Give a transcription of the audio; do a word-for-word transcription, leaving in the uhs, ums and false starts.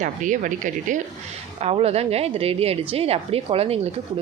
அப்படியே வடிகட்டிட்டு அவ்வளோதாங்க, இது ரெடி ஆகிடுச்சு. இது அப்படியே குழந்தைங்களுக்கு கொடு.